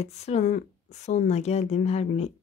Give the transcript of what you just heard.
Evet, sıranın sonuna geldim. Her birini